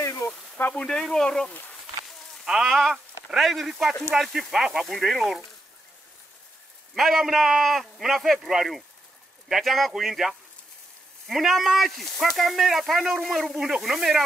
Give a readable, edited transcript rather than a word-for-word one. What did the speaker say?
Iro pabundo iroro, haa, rairikwatura richivhahwa bundo iroro. Maiva muna February umu ndatanga kuinda. Muna Machi kwakamera pano rumwe rubundo kunomera.